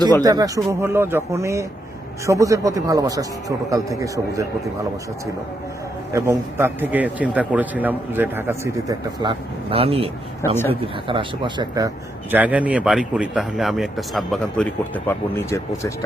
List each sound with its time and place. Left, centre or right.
0.2 s a man's voice: centre
6.1 s a man's voice: centre
11.1 s speech: right
12.3 s speech: centre